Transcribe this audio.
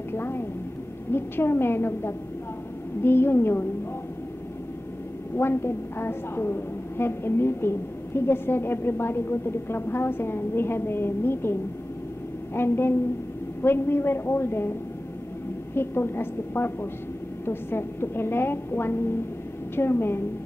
Line. The chairman of the union wanted us to have a meeting. He just said, everybody go to the clubhouse and we have a meeting. And then when we were older, he told us the purpose to elect one chairman.